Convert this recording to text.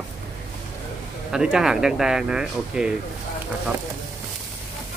อันนี้จะหางแดงๆนะโอเคนะครับ